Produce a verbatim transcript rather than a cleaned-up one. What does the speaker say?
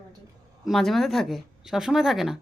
মাঝে মাঝে থাকে, সবসময় থাকে না।